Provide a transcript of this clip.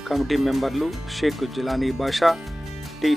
Committee మెంబర్లు షేక్ జిలానీ బాషా, T.